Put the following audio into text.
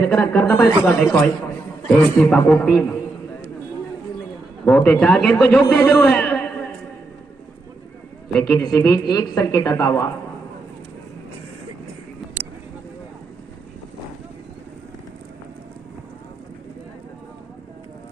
करना पाए तो कोई एसी पाकुड़ टीम बहुत अच्छा गेंद को झोंक दिया जरूर है, लेकिन इसी बीच एक संकेत आता हुआ।